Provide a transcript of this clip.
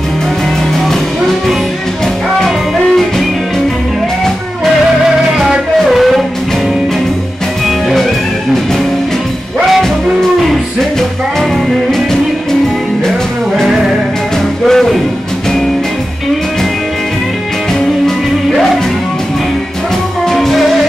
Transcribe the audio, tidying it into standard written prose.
Well, the blues seem to follow me everywhere I go. Yes, I do. Well, the blues seem to follow me everywhere I go. Yeah, come on, baby.